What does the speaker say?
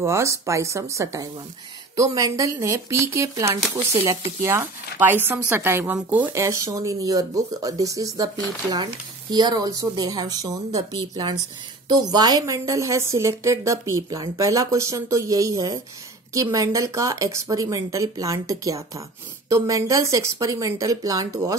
Was Pisum sativum. तो Mendel ने P के प्लांट को सिलेक्ट किया, पाइसम सटाइवम को, as shown in your book. This is the pea plant. Here also they have shown the pea plants. तो why Mendel has selected the pea plant? पहला question तो यही है कि मेंडल का एक्सपेरिमेंटल प्लांट क्या था। तो Mendel's experimental plant was